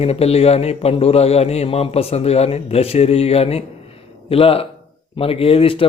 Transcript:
పెల్లి కానీ, పండూరా కానీ, ఇమాం పసంద్ కానీ, దశేరి కానీ, ఇలా మనకి ఏది ఇష్టం.